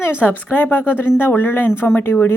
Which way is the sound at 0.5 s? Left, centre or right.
Left.